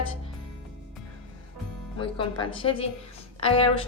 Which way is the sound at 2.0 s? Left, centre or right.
Centre.